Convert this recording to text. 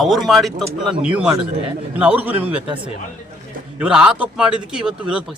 ಅವ್ರು ಮಾಡಿದ ತಪ್ಪನ್ನ ನೀವು ಮಾಡಿದ್ರೆ ಇನ್ನು ಅವ್ರಿಗೂ ನಿಮ್ಗೆ ವ್ಯತ್ಯಾಸ ಏನು? ಇವರು ಆ ತಪ್ಪು ಮಾಡಿದ್ದಕ್ಕೆ ಇವತ್ತು ವಿರೋಧ ಪಕ್ಷ.